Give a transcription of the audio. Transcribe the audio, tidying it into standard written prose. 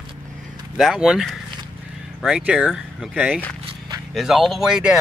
That one right there, okay, is all the way down.